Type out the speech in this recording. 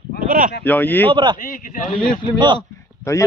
Bara. Yong yi. Oh, bara. Film, film yong. Yong yi.